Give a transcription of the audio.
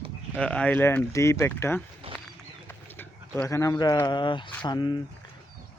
Island দ্বীপ একটা। তো এখানে আমরা সান।